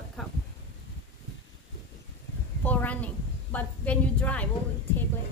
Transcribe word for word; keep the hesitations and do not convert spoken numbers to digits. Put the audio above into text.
Cup for running, but when you drive, oh, it take like.